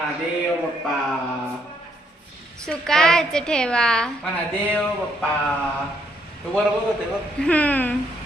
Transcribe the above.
देव बाप्पा. सुखाच ठेवा. म्हणा देव बाप्पा. तो बरोबर होते बघ. हम्म.